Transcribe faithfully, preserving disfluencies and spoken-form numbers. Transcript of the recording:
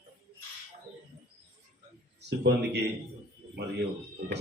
సిబ్బందికి మరియు ఉప.